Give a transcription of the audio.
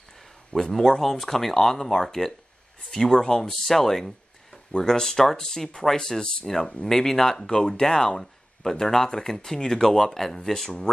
With more homes coming on the market, fewer homes selling, we're going to start to see prices, maybe not go down, but they're not going to continue to go up at this rate.